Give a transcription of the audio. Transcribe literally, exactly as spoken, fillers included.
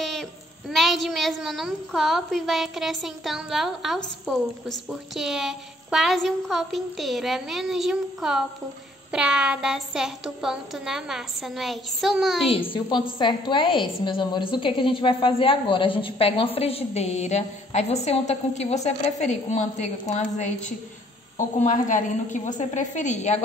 Mede mesmo num copo e vai acrescentando ao, aos poucos, porque é quase um copo inteiro, é menos de um copo pra dar certo o ponto na massa, não é isso, mãe? Isso, e o ponto certo é esse, meus amores. O que que a gente vai fazer agora? A gente pega uma frigideira, aí você unta com o que você preferir, com manteiga, com azeite ou com margarina, o que você preferir. Agora